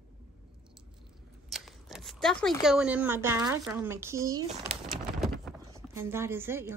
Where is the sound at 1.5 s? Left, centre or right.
Centre.